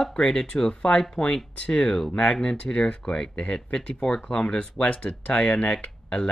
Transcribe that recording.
Upgraded to a 5.2 magnitude earthquake that hit 54 kilometers west of Tyonek,